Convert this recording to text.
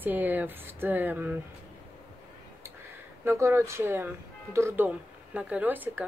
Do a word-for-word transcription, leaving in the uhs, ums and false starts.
В, ну, короче, дурдом на колесиках.